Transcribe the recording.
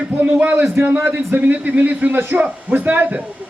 Планували з дня на день замінити міліцію на що? Ви знаєте?